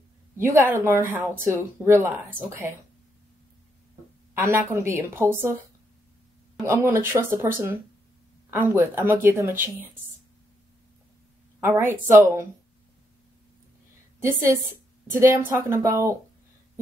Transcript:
You got to learn how to realize, okay, I'm not going to be impulsive. I'm going to trust the person I'm with. I'm going to give them a chance. All right, so today I'm talking about,